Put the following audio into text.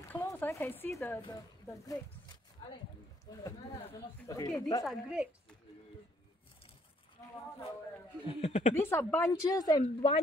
Close, I can see the grapes. Okay, these are grapes. These are bunches and bunches.